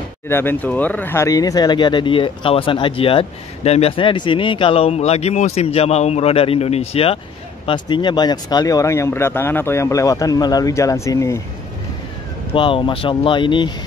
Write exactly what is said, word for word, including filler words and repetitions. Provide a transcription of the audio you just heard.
Tidak bentur, hari ini saya lagi ada di kawasan Ajyad dan biasanya di sini kalau lagi musim jamaah umroh dari Indonesia, pastinya banyak sekali orang yang berdatangan atau yang berlewatan melalui jalan sini. Wow, masya Allah, ini.